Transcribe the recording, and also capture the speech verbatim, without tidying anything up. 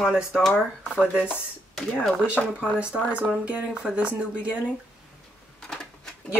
On a star for this, yeah, wishing upon a star is what I'm getting for this new beginning.